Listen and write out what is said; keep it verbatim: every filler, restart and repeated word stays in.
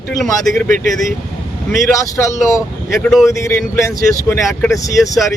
ఫ్యాక్టరీలు మా దగ్గర పెట్టేది, మీ రాష్ట్రాల్లో ఎక్కడో దగ్గర ఇన్ఫ్లుయెన్స్ చేసుకొని అక్కడ సిఎస్ఆర్.